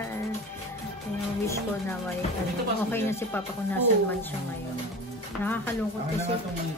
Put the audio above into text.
Kaya wish ko na okay na si Papa kung nasan man siya ngayon. Nakakalungkot kasi.